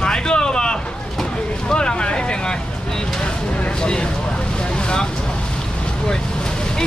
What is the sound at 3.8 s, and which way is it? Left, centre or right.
Speech, left.